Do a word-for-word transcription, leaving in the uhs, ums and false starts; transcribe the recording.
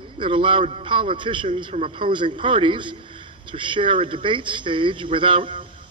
It allowed politicians from opposing parties to share a debate stage without